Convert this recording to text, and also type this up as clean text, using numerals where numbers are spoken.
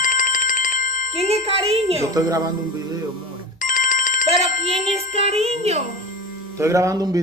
¿Quién es Cariño? Yo estoy grabando un video, amor. ¿Pero quién es Cariño? Estoy grabando un video.